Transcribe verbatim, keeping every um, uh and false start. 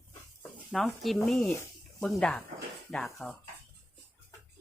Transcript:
น้องจิมมี่เบิ่งดากดากเขา